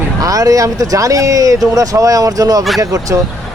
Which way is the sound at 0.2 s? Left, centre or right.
Right.